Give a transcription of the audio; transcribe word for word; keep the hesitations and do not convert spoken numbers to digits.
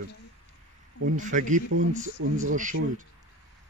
Und vergib uns unsere Schuld,